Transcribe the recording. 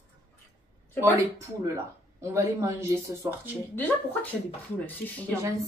Oh, les poules là. On va les manger ce soir, tiens. Déjà, pourquoi tu as des poules? C'est chiant.